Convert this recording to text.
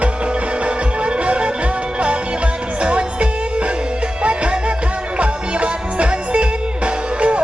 วัฒนธรรมบ่มีวันสูญสิ้น วัฒนธรรมบ่มีวันสูญสิ้น ผู้